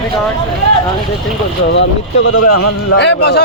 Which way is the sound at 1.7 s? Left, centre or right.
Left.